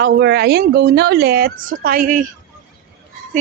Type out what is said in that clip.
Ayan, go na ulit. So tayo.